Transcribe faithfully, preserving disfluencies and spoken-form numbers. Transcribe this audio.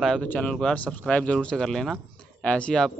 आए हो तो चैनल को यार सब्सक्राइब ज़रूर से कर लेना। ऐसी आप।